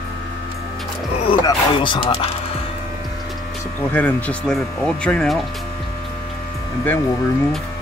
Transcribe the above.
Oh, that oil's hot. So go ahead and just let it all drain out, and then we'll remove